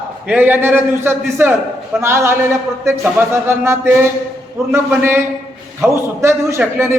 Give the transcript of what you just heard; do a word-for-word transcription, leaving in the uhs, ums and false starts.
हे येणाऱ्या दिवसात दिसल. पण आज आलेल्या प्रत्येक सभासदांना ते पूर्णपणे खाऊसुद्धा देऊ शकले नाही.